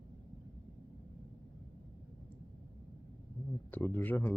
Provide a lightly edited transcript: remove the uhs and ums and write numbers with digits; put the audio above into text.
Тут вже.